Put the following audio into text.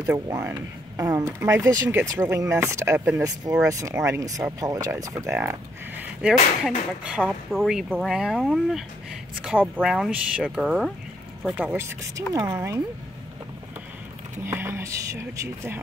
Either one. My vision gets really messed up in this fluorescent lighting, so I apologize for that. There's kind of a coppery brown. It's called Brown Sugar for $1.69. And I showed you that.